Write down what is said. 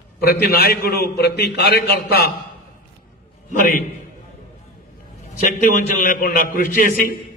ప్రతి నాయకుడు, ప్రతి కార్యకర్త మరి శక్తి వంచన లేకుండా కృషి చేసి.